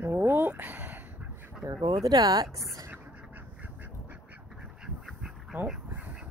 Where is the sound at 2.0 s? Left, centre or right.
Right.